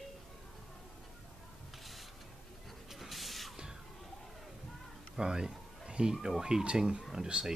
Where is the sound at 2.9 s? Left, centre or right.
Centre.